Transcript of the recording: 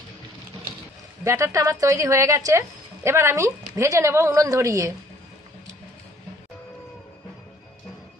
ব্যাটারটা আমার তৈরি হয়ে গেছে। এবার আমি ভেজে নেব উনুন ধরিয়ে।